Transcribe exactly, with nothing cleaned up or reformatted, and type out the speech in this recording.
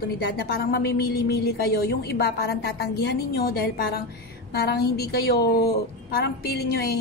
Oportunidad na parang mamimili-mili kayo. Yung iba parang tatanggihan ninyo dahil parang parang hindi kayo, parang feeling nyo eh.